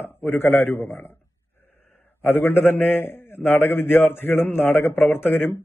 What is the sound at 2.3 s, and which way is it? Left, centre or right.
A man's voice, left.